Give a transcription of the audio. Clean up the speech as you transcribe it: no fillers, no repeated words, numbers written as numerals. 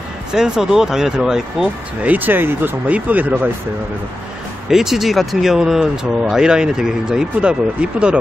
센서도 당연히 들어가 있고 지금 HID도 정말 이쁘게 들어가 있어요. 그래서 HG 같은 경우는 저 아이라인이 되게 굉장히 이쁘더라고요.